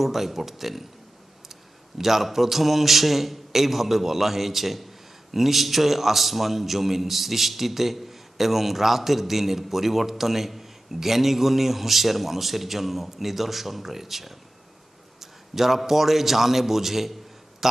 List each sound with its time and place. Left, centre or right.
0.0 s a man's voice: centre
2.0 s a man's voice: centre